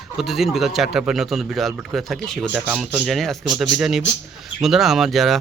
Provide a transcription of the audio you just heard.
প্রতিদিন বিকাল 4টার পর নতুন ভিডিও আপলোড করে থাকি, সেগুলো দেখা আমন্ত্রণ জানিয়ে আজকের মতো বিদায় নিব। বন্ধুরা, আমার যারা